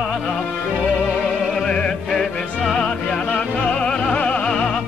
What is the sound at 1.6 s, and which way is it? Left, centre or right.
Music, centre.